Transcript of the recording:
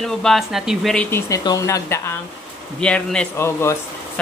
Lumabas na TV ratings nitong nagdaang Biyernes, August.